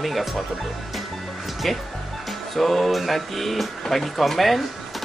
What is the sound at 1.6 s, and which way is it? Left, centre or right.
Speech, centre.